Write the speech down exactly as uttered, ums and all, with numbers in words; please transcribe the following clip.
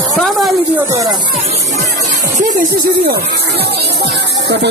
Πάμε άλλοι δύο τώρα. Μπείτε εσείς οι δύο. Το